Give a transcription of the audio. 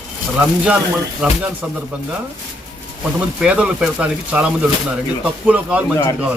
రంజాన్ సందర్భంగా కొంతమంది పేదలు పెడతానికి చాలా మంది అడుగుతున్నారండి. తక్కువలో కావాలి, మంచిది కావాలి.